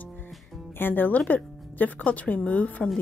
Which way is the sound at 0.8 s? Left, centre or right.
Left.